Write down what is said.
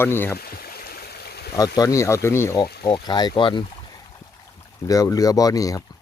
นี่ครับ เอาตอนนี้เอาตัวนี้ออกขายก่อน เหลือบ่อนี่ครับ